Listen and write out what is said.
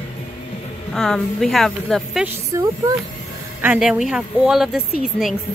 We have the fish soup, and then we have all of the seasonings.